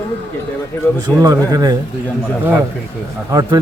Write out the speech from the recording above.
আমি শুনলাম এখানে, হ্যাঁ, হার্ট।